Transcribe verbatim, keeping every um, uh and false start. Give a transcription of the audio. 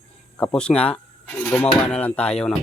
Kapos nga, gumawa na lang tayo ng